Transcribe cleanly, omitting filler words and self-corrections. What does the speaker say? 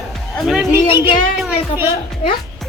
ઈ એમ કે કપડાં, હે?